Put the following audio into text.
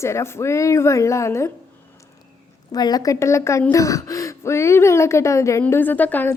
Full വെള്ളമാണ്. വെള്ളക്കെട്ടെല്ലാം കണ്ടോ? Full വെള്ളക്കെട്ടാണ്. 2 ദിവസത്തെ.